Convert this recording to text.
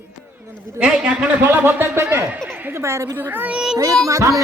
এই এখানে ফলাফল দেখবে কে? এই যে বাইরে ভিডিও।